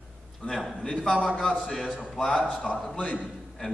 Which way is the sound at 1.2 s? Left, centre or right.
Centre.